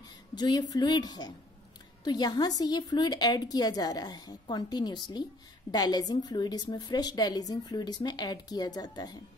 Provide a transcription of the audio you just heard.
जो ये फ्लूइड है, तो यहाँ से ये फ्लूइड ऐड किया जा रहा है continuously, dialysing fluid इसमें, fresh dialysing fluid इसमें ऐड किया जाता है।